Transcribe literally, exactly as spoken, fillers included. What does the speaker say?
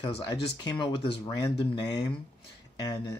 Because I just came up with this random name, and